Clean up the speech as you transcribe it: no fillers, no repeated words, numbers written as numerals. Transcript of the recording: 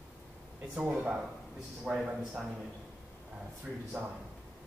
It's all about, this is a way of understanding it through design.